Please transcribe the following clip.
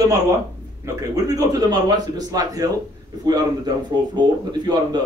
The Marwah. Okay, when we go to the Marwah, it's a slight hill if we are on the down floor, but if you are on the